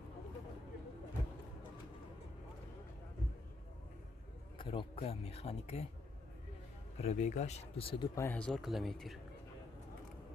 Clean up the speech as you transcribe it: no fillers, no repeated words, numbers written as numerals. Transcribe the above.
Коробка механика. Пробегаш 205 000 километр.